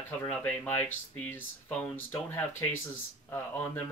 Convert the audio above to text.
Covering up any mics. These phones don't have cases on them.